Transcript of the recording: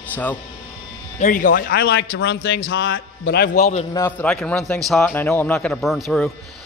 So there you go. I like to run things hot, but I've welded enough that I can run things hot and I know I'm not going to burn through.